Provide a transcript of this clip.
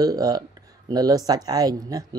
នៅលើសាច់ឯងណា។